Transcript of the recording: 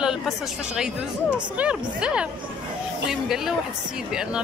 ال passage فاش غيدوزو صغير بزاف. المهم قال له واحد السيد بان.